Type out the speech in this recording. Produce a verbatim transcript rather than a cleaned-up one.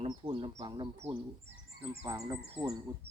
ลำพูนลำปางลำพูน ลำปางลำพูนอุ